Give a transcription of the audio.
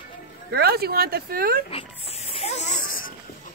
Girls, you want the food?